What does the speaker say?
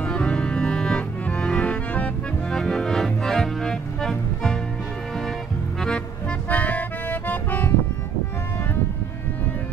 (no speech)